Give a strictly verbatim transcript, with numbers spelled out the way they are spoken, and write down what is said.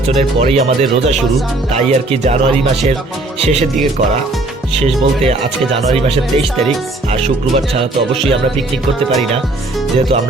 নির্বাচনের পরেই আমাদের রোজা শুরু, তাই আর কি জানুয়ারি মাসের শেষের দিকে করা। শেষ বলতে আজকে জানুয়ারি মাসের তেইশ তারিখ, আর শুক্রবার ছাড়া তো অবশ্যই আমরা পিকনিক করতে পারি না, যেহেতু আমরা।